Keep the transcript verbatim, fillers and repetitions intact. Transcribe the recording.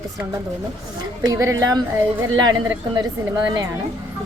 ഉണ്ടെന്ന് തോന്നുന്നു. അപ്പോൾ ഇവരെല്ലാം ഇവരെല്ലാം അണിനിരക്കുന്ന ഒരു സിനിമ തന്നെയാണ്.